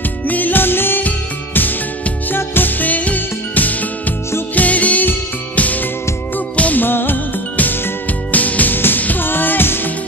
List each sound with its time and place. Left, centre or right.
0.3 s music: left
6.5 s music: left
6.8 s music: left